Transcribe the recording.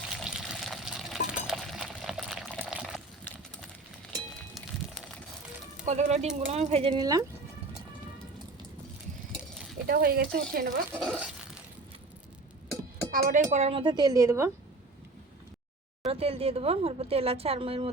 কতগুলো ডিমগুলো আমি ভেজে নিলাম। এটা হয়ে গেছে, উঠিয়ে নেবো। আবার এই কড়ার মধ্যে তেল দিয়ে দেবো। তেল দিয়ে দেবো, অল্প তেল আছে আর এর মধ্যে।